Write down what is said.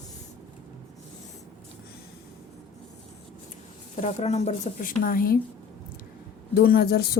तर 11 नंबरचा प्रश्न आहे, 2016.